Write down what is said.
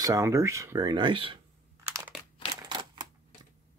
Sounders, very nice.